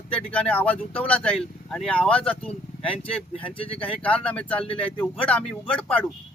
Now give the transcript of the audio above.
त्या ठिकाणी आवाज उठवला जाईल आणि या आवाजातून ह्यांचे जे काही कारनामे चाललेले आहेत ते आम्ही उघड पाडू.